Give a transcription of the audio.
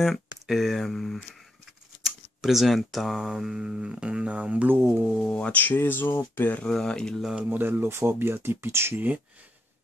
Presenta un blu acceso per il modello Phobya TPC.